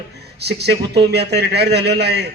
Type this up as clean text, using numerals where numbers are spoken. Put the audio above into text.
शिक्षक होतो, मी आता रिटायर झालेलो आहे.